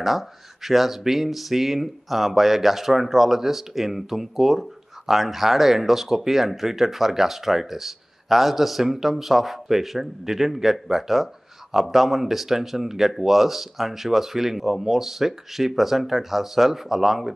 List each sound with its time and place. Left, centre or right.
0.0 s speech: centre